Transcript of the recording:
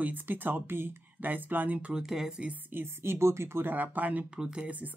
It's Peter Obi that is planning protests. It's Igbo people that are planning protests. It's